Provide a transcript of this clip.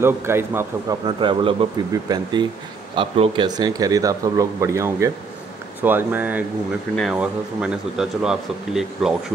Hello guys, मैं आप सबका अपना travel hub PB 35। आप लोग कैसे हैं? खैरियत, आप सब लोग बढ़िया होंगे। सो आज मैं घूमने फिरने आया हुआ था, तो मैंने सोचा चलो आप सबके लिए एक ब्लॉग।